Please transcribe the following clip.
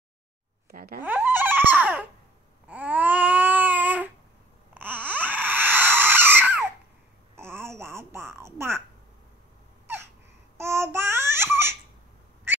Dada.